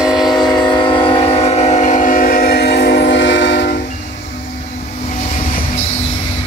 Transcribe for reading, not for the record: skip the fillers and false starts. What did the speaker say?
(no speech)